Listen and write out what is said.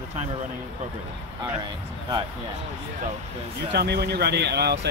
The timer running appropriately. All right. All right. Yeah. So you tell me when you're ready, and I'll say.